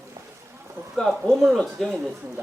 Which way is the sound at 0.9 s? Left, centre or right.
Centre.